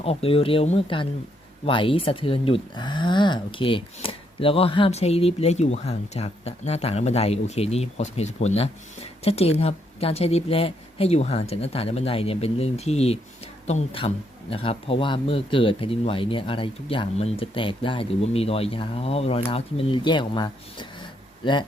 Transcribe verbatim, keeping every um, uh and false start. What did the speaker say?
ออกโดยเร็วเมื่อการไหวสะเทือนหยุด อ่า โอเค แล้วก็ห้ามใช้ลิฟต์และอยู่ห่างจากหน้าต่างและบันได โอเค นี่พอสมเหตุสมผลนะ ชัดเจนครับ การใช้ลิฟต์และให้อยู่ห่างจากหน้าต่างและบันไดเนี่ยเป็นเรื่องที่ต้องทำนะครับ เพราะว่าเมื่อเกิดแผ่นดินไหวเนี่ยอะไรทุกอย่างมันจะแตกได้หรือว่ามีรอยร้าวรอยร้าวที่มันแยกออกมา และ